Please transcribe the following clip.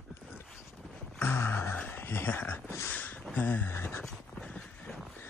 Yeah.